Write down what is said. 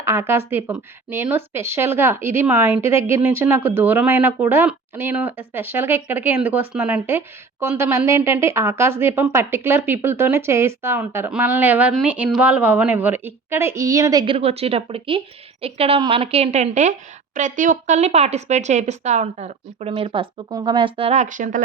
ఆకాశ దీపం. నేను స్పెషల్గా ఇది మా ఇంటి దగ్గర నుంచి నాకు దూరమైనా కూడా నేను స్పెషల్గా ఇక్కడికే ఎందుకు వస్తున్నానంటే, కొంతమంది ఏంటంటే ఆకాశ దీపం పర్టికులర్ పీపుల్తోనే చేయిస్తూ ఉంటారు, మనల్ని ఎవరిని ఇన్వాల్వ్ అవ్వనివ్వరు. ఇక్కడ ఈయన దగ్గరికి వచ్చేటప్పటికి ఇక్కడ మనకేంటంటే ప్రతి ఒక్కరిని పార్టిసిపేట్ చేపిస్తూ ఉంటారు. ఇప్పుడు మీరు పసుపు కుంకుమ వేస్తారా, అక్షింతలు.